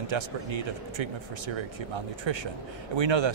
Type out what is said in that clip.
In desperate need of treatment for severe acute malnutrition. And we know that.